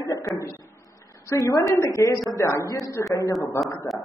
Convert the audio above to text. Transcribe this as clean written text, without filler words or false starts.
Is the condition. So even in the case of the highest kind of a bhakta,